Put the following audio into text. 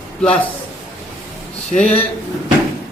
Plus সে।